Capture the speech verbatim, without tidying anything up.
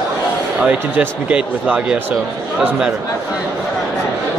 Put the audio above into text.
Oh, you can just negate with Laggia, so it doesn't matter.